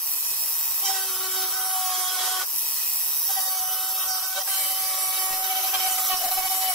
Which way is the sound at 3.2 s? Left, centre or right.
Centre.